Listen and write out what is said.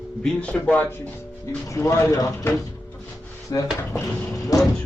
більше бачить і відчуває, а хтось це менше.